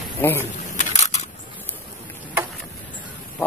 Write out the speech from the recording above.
Ayan.